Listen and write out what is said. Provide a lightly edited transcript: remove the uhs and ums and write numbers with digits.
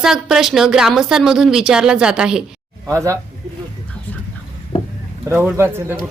असा प्रश्न ग्रामस्थांमधून विचारला जात आहे. आज राहुल भालचंद्र.